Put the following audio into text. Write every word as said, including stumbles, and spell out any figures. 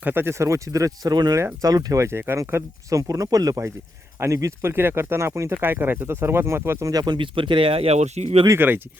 खताचे सर्व छिद्र, सर्व नळ्या चालू ठेवायच्या आहे, कारण खत संपूर्ण पडलं पाहिजे. आणि बीज प्रक्रिया करताना आपण इथं काय करायचं, तर सर्वात महत्त्वाचं म्हणजे आपण बीज प्रक्रिया यावर्षी वेगळी करायची.